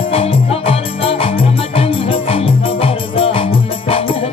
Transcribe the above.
خبر۔